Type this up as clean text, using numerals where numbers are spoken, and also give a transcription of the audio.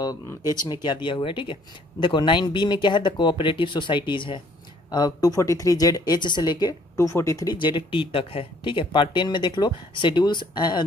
H में क्या दिया हुआ है, ठीक है। देखो 9B में क्या है, the cooperative societies है, 243ZH से लेके 243ZT तक है, ठीक है। पार्ट 10 में देख लो, शेड्यूल्स।